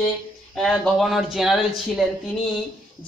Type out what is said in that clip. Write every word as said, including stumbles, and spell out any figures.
Governor general ছিলেন, তিনি।